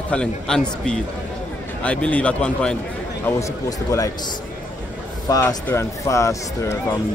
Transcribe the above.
Talent and speed. I believe at one point I was supposed to go like faster and faster from